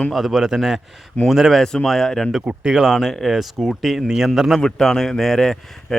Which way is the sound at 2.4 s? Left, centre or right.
Right.